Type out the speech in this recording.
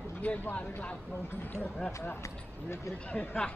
និយាយមករឿងឡើងក្នុងវាគេ។